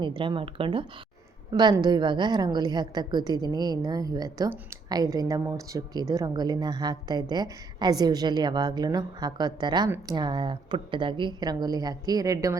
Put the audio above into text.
ನಿದ್ರೆ ಮಾಡಿಕೊಂಡು ಬಂದು ಇವಾಗ ರಂಗೋಲಿ ಹಾಕ್ತಾ ಕೂತಿದ್ದೀನಿ. ಇನ್ನು ಇವತ್ತು 5ರಿಂದ 3 ಚುಕ್ಕಿದು ರಂಗೋಲಿನ ಹಾಕ್ತಾಯಿದ್ದೆ. ಆ್ಯಸ್ ಯೂಶ್ವಲ್ ಯಾವಾಗ್ಲೂ ಹಾಕೋ ಥರ ಪುಟ್ಟದಾಗಿ ರಂಗೋಲಿ ಹಾಕಿ ರೆಡ್ಡು.